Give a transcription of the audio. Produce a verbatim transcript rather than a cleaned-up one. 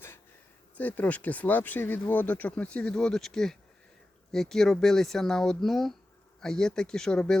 Цей трошки слабший відводочок. Ну, ці відводочки, які робилися на одну, а є такі, що робили.